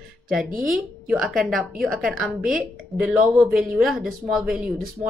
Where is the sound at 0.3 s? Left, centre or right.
Centre.